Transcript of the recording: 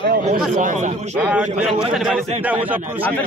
There was a procedure.